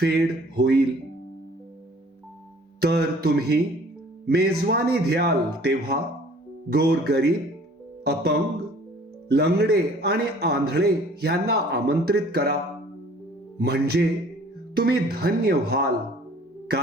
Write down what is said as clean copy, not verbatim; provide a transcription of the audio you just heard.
फेड होईल. तर तुम्ही मेजवानी द्याल तेव्हा गोरगरीब, अपंग, लंगडे आणि आंधळे यांना आमंत्रित करा, म्हणजे तुम्ही धन्य व्हाल.